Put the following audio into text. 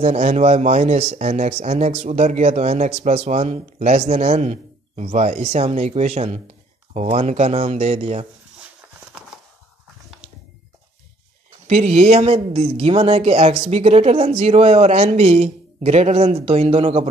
Than ny minus nx, nx उधर गया तो nx plus 1 less than ny। इसे हमने इक्वेशन 1 का नाम दे दिया। फिर ये हमें गिवन है कि x भी ग्रेटर देन 0 है और n भी ग्रेटर देन, तो इन दोनों का।